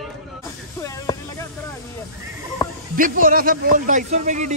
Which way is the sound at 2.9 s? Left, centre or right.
Right.